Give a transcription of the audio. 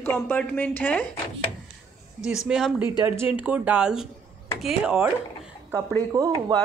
compartment है जिसमें हम डिटर्जेंट को डाल के और कपड़े को